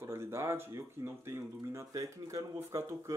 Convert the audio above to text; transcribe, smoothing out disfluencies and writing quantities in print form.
Naturalidade, eu que não tenho domínio técnica, não vou ficar tocando.